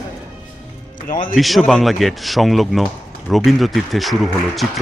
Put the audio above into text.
বিশ্ব বাংলা গেট সংলগ্ন রবীন্দ্রতীর্থে শুরু হল চিত্র।